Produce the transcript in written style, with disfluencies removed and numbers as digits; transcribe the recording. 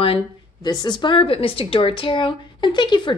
This is Barb at Mystic Door Tarot, and thank you for